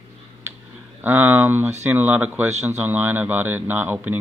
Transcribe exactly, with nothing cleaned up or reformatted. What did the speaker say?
Um, I've seen a lot of questions online about it not opening.